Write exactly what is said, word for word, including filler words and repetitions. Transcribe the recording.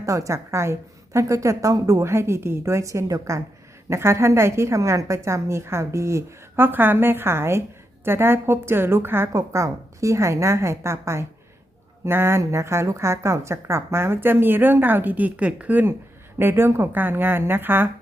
ต่อจากใคร ท่านก็จะต้องดูให้ดีๆ ด้วยเช่นเดียวกันนะคะ ท่านใดที่ทำงานประจำมีข่าวดีพ่อค้าแม่ขายจะได้พบเจอลูกค้าเก่าๆที่หายหน้าหายตาไป นานนะคะ ลูกค้าเก่าจะกลับมา มันจะมีเรื่องราวดีๆ เกิดขึ้นในเรื่องของการงานนะคะ